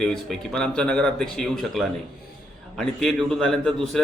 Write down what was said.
23पैकी, पण आमचा नगराध्यक्ष येऊ शकला नाही आणि ते निवडून आल्यानंतर दुसऱ्या.